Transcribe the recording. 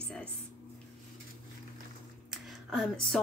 So